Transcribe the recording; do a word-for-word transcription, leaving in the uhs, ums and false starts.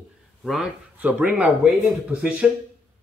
Right? So I bring my weight into position.